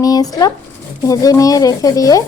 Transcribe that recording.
নিয়েছিলাম। ভেজে নিয়ে রেখে দিয়ে।